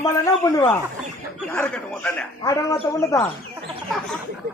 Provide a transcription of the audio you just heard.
என்ன பண்ணுவா? யாரு கேட்ட தானே? அட மத்த ஒண்ணுதான்.